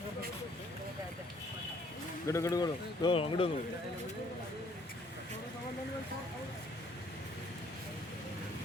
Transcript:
ഇങ്ങോട്ട് ഇങ്ങോട്ട് ഇങ്ങോട്ട് അങ്ങോട്ട്.